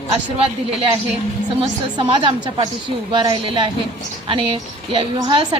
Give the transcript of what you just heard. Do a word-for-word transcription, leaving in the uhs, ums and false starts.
आशीर्वाद दिलेले आहे. समस्त समाज आमच्या पाठीशी उभा राहिलेला आहे आणि या विवाहासाठी.